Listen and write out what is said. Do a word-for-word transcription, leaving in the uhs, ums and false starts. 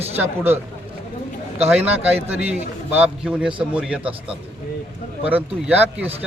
केसच्या पुढं काही ना काहीतरी बाब घेऊन हे समोर येत असतात, परंतु या केसच्या.